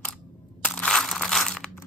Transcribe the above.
(no speech)